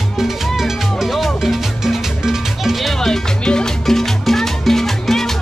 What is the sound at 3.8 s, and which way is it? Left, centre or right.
Music, centre.